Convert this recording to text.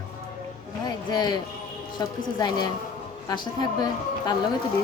ভাই, যে সব কিছু জানে পাশে থাকবে তার লগে তো বিয়ে।